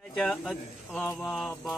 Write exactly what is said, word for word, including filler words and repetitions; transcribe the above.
च्या.